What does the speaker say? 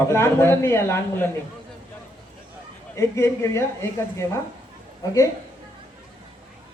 लहान मुलांनी या, लहान मुलांनी एक गेम घेऊया, एकच गेम हा. ओके.